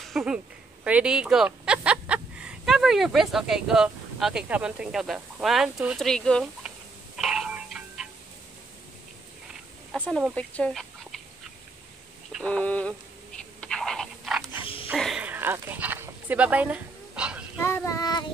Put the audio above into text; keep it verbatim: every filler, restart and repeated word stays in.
Ready, go. Cover your breast. Okay, go. Okay, come on, Twinkle Bell. One, two, three, go. Asa naman picture? Mm. Okay. Say bye-bye na. Bye-bye.